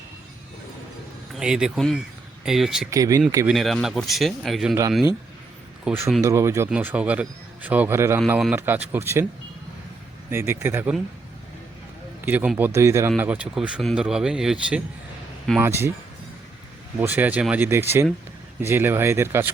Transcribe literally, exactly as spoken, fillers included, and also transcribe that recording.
এই দেখুন, এই হচ্ছে কেবিন। কেবিনে রান্না করছে একজন রান্নি, খুব সুন্দরভাবে যত্ন সহকারে সহকারে রান্না বান্নার কাজ করছেন। এই দেখতে থাকুন কীরকম পদ্ধতিতে রান্না করছে, খুব সুন্দরভাবে। এই হচ্ছে মাঝি বসে আছে, মাঝি দেখছেন জেলে ভাইদের কাজ।